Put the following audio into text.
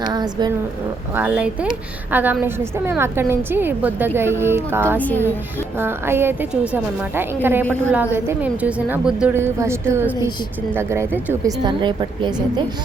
Husband వాళ్ళైతే accommodation ఇస్తే మేము అక్కడి నుంచి బుద్ధగయ్యి, కాశీ అవి అయితే చూసామన్నమాట. ఇంకా రేపటి వ్లాగ్ అయితే మేము చూసిన బుద్ధుడు ఫస్ట్ స్పీచ్ ఇచ్చిన దగ్గర అయితే చూపిస్తాను రేపటి ప్లేస్ అయితే.